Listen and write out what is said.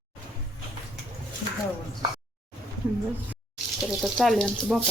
तर आता चालले आमचं बापा.